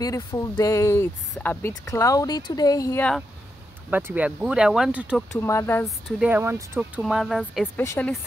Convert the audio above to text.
Beautiful day. It's a bit cloudy today here, but we are good. I want to talk to mothers today. I want to talk to mothers, especially.